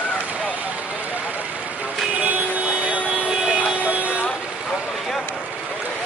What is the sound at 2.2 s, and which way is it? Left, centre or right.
Vehicle, right.